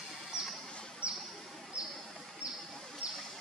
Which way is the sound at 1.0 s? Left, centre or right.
Right.